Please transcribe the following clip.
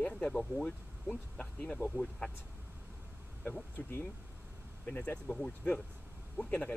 Während er überholt und nachdem er überholt hat. Er hupt zudem, wenn er selbst überholt wird und generell.